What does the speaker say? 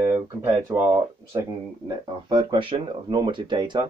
Compared to our third question of normative data.